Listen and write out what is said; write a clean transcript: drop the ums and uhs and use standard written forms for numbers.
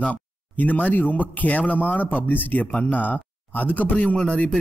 தான். இந்த மாதிரி ரொம்ப கேவலமான பப்ளிசிட்டியை பண்ணா அதுக்கப்புறம் இவங்களை நிறைய பேர்.